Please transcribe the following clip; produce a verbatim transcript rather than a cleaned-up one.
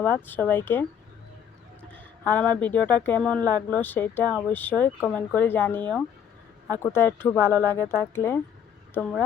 সবাইকে। আর আমার ভিডিওটা কেমন লাগলো সেটা অবশ্যই কমেন্ট করে জানিও। আর কোথায় একটু ভালো লাগে থাকলে তোমরা।